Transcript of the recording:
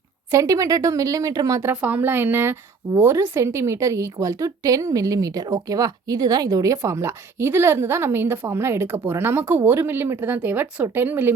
Centimetre to millimetre மாத்திர formula என்ன? 1 centimetre equal to 10 millimetre. ஓகேவா? இதுதான் இதோடைய ஃபார்முலா. இதிலிருந்து தான் நம்ம இந்த ஃபார்முலா எடுக்க போகிறோம். நமக்கு 1 மில்லிமீட்டர் தான் தேவை. So 10 milli.